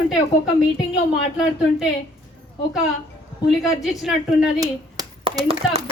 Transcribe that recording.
ఒక్కొక్క మీటింగ్లో మాట్లాడుతుంటే ఒక పులి గర్జించినట్టున్నది. ఎంత.